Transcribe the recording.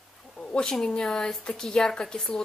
Очень такие ярко-кислотные.